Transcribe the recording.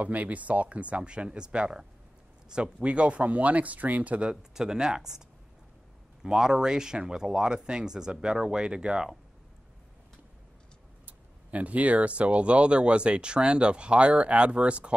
Of maybe salt consumption is better. So we go from one extreme to the next. Moderation with a lot of things is a better way to go. And here, so although there was a trend of higher adverse